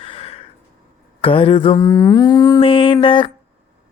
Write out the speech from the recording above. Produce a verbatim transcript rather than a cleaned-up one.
കരുതും. നിന.